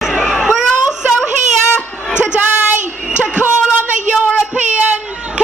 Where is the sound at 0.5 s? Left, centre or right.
Centre.